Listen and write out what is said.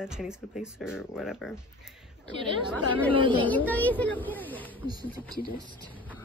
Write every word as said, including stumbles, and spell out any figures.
Chinese food place or whatever. Cutest? This is the cutest.